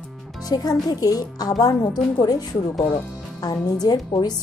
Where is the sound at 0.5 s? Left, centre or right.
Left.